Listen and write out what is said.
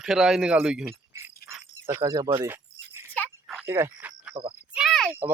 फिराय निघालो घेऊन सकाळच्या बारी. ठीक आहे, हो का?